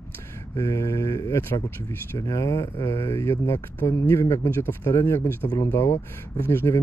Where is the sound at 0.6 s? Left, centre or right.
Left.